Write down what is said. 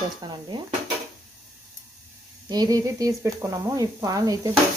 పోస్తానండి. ఏదైతే తీసి పెట్టుకున్నామో ఈ పాలు అయితే.